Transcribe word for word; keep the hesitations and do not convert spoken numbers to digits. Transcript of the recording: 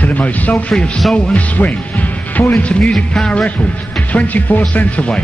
To the most sultry of soul and swing. Call into Music Power Records, twenty-four Centerway.